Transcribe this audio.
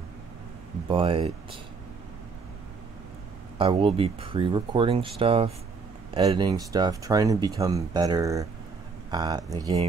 But I will be pre-recording stuff, editing stuff, trying to become better at the game.